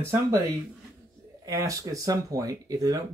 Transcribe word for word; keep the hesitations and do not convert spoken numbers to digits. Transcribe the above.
Somebody asks at some point, if they don't